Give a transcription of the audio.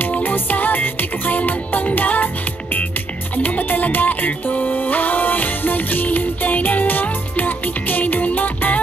Mangungusap, di ko kaya magpanggap. Ano ba talaga ito? Naghihintay na lang na ika'y dumaan.